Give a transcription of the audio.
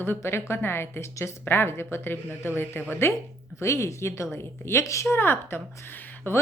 Ви переконаєтесь, що справді потрібно долити води, ви її долиєте. Якщо раптом